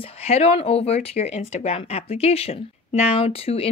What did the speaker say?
Head on over to your Instagram application. Now, to